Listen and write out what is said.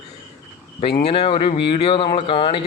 അപ്പം ഇങ്ങനെ ഒരു വീഡിയോ നമ്മൾ.